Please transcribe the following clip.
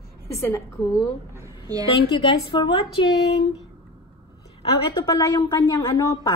Isn't that cool? Yeah. Thank you guys for watching. Oh, ito pala yung kanyang ano.